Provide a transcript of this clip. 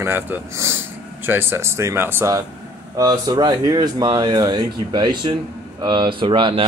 Gonna have to chase that steam outside. So right here is my incubation. So right now.